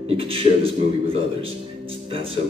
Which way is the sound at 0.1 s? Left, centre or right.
Right.